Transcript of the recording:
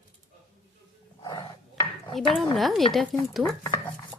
এবার আমরা এটা কিন্তু